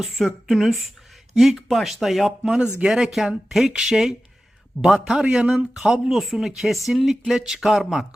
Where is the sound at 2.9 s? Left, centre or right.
Centre.